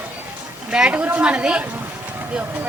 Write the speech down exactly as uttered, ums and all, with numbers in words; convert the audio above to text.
Bat గుర్తు మనది.